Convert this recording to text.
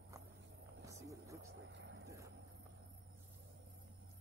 Let's see what it looks like. That.